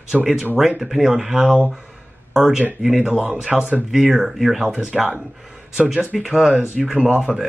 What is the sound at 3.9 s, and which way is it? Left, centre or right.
Speech, centre.